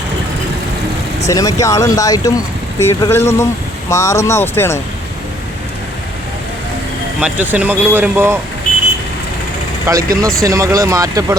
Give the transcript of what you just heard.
സിനിമയ്ക്ക് ആളുണ്ടായിട്ടും തിയേറ്ററുകളിൽ നിന്നും മാറുന്ന അവസ്ഥയാണ്. മറ്റു സിനിമകൾ വരുമ്പോൾ കളിക്കുന്ന സിനിമകൾ മാറ്റപ്പെടുന്നു.